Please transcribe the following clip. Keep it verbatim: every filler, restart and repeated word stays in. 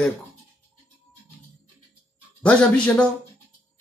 Yego. Baje mbije no.